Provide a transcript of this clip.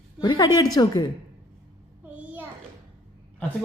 ഒരു കടി അടിച്ചു നോക്ക്. അച്ഛൻ.